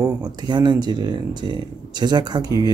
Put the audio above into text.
어떻게 하는지를 이제 제작하기 위해.